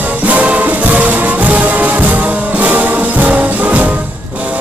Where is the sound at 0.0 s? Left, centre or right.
Right.